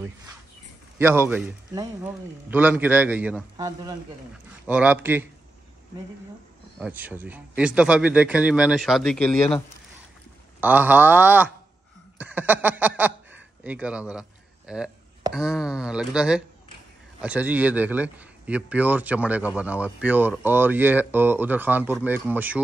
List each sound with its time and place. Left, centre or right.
0.9 s a man's voice: centre
6.8 s a man's voice: centre
10.6 s a man's voice: centre